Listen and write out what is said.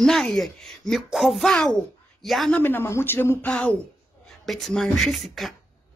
Yɛ me cover wo yaa na menam ahokyerɛ mu paa o, but manhwɛ sika.